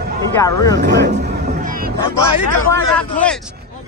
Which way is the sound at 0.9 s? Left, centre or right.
Right.